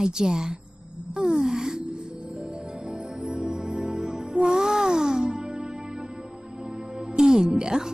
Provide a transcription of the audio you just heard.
Saja. Wow. Indah.